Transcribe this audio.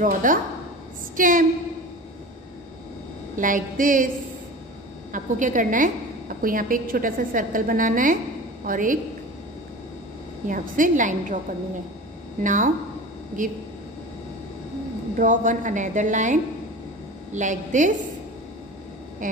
Draw the stem like this. आपको क्या करना है, आपको यहाँ पे एक छोटा सा सर्कल बनाना है और एक यहाँ से लाइन ड्रॉ करनी है। Now draw one another line like this.